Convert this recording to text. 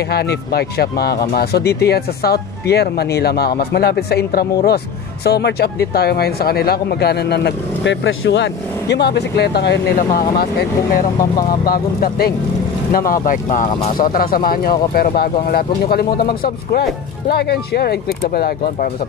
Hanif Bike Shop mga kamas. So dito yan sa South Pier, Manila mga kamas, malapit sa Intramuros. So march update tayo ngayon sa kanila kung magkano na nagpepresyuhan yung mga bisikleta ngayon nila mga kamas, and kung meron pang mga bagong dating na mga bike mga kamas. So tara, samahan nyo ako, pero bago ang lahat, huwag nyo kalimutan mag-subscribe, like and share, and click the bell icon para mas